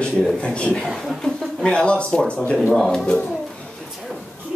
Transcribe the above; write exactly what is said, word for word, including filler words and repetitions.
Appreciate it. Thank you. I mean, I love sports, don't get me wrong, but.